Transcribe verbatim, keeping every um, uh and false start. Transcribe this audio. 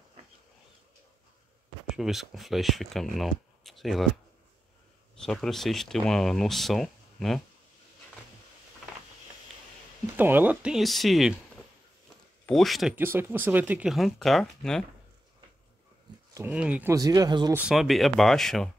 Deixa eu ver se com flash fica... Não, sei lá. Só pra vocês terem uma noção, né? Então, ela tem esse posto aqui, só que você vai ter que arrancar, né? Então, inclusive a resolução é bem, é baixa, ó.